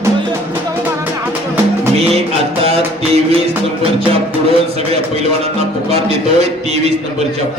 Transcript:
मी आता 23 नंबरच्या पुढून सगळ्या पैलवानांना पुकार देतोय. 23 नंबरच्या.